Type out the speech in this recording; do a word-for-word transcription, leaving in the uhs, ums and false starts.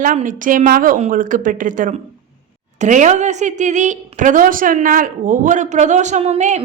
நிச்சயமாக உங்களுக்கு பெற்றுத்தரும். திரையோதசி திதி பிரதோஷ நாள் ஒவ்வொரு பிரதோஷமுமே.